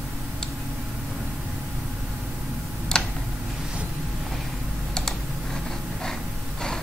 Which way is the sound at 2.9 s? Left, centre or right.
Centre.